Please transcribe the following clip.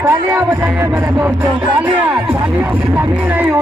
तालियां बजाइए मेरे दोस्तों, तालियां, तालियों की कमी नहीं।